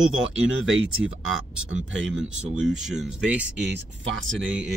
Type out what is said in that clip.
Other innovative apps and payment solutions. This is fascinating.